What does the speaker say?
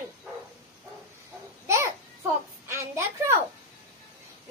The Fox and the Crow.